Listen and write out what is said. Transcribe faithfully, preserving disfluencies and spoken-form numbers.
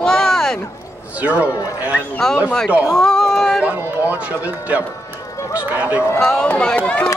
One. Zero, and Oh my liftoff for the God. final launch of Endeavour, expanding. Oh my God.